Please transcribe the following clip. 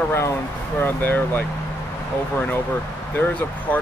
Around there, like over and over. There is a part